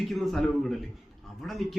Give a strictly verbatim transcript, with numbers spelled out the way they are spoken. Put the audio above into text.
സ്ഥലവും കൂടല്ലേ അവിടെ നിൽക്കുന്ന.